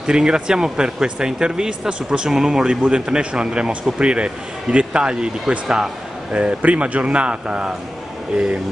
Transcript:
Ti ringraziamo per questa intervista. Sul prossimo numero di Budo International andremo a scoprire i dettagli di questa prima giornata.